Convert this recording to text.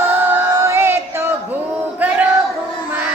એ તો ઘૂઘરો.